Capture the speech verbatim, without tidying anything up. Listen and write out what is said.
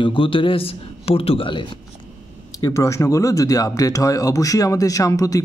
Guterres পর্তুগালের। এই প্রশ্নগুলো যদি আপডেট হয় অবশ্যই আমাদের সাম্প্রতিক।